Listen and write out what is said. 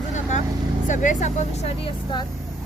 नका, सगळे साप विषारी असतात.